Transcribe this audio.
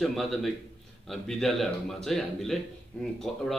माध्यमिक विद्यालयहरूमा चाहिँ हामीले एउटा।